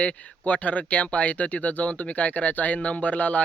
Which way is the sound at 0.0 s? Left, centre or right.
Left.